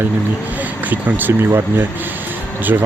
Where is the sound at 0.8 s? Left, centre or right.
Right.